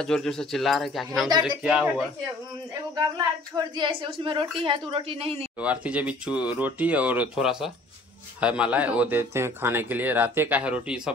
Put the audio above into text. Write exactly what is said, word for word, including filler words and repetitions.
जोर जोर से चिल्ला रहे कि आखिर हम सोचे क्या हुआ। एगो गमला छोड़ दिया ऐसे, उसमें रोटी है तो रोटी नहीं। तो आरती जी भी रोटी और थोड़ा सा है मलाई वो देते हैं खाने के लिए। रात का है रोटी सब।